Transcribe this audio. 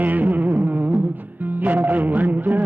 என்று.